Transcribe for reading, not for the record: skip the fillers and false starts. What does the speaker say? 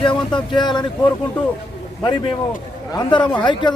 విజయవంతం చేయాలని కోరుకుంటూ మరి మేము అందరం ఐక్యత.